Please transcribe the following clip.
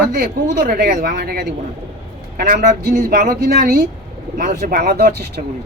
কবুতরের টাকা দেবো, আমার টাকা দিব না, কারণ আমরা জিনিস ভালো কিনে আনি, মানুষের ভালো দেওয়ার চেষ্টা করি।